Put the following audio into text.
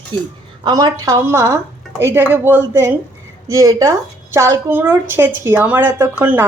কি আমার ঠাম্মা এইটাকে বলতেন যে এটা চাল কুমড়োর ছেঁচকি। আমার এতক্ষণ না।